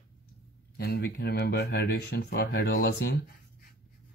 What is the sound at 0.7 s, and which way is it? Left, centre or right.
Speech, left.